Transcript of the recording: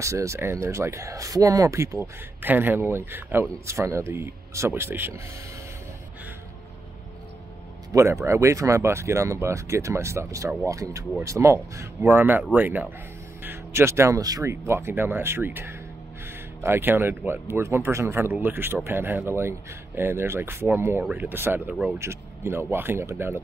Buses, and there's like four more people panhandling out in front of the subway station. Whatever. I wait for my bus, get on the bus, get to my stop, and start walking towards the mall, where I'm at right now. Just down the street, walking down that street. I counted, what, there's one person in front of the liquor store panhandling, and there's like four more right at the side of the road, just, you know, walking up and down at